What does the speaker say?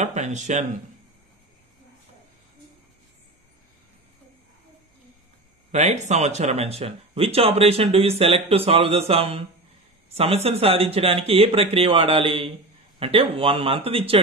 Pension, right? సంవత్సర pension. Which operation do you select to solve the sum? సమస్యను సాధించడానికి ఏ ప్రక్రియ వాడాలి అంటే 1 మంత్ ఇచ్చాడు.